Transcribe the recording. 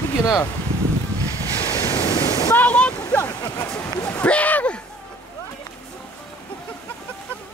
Aqui, né? Tá louco, cara! Pega!